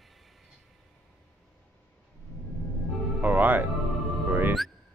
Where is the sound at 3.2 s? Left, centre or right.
Right.